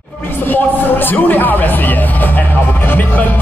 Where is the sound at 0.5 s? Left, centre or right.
Left.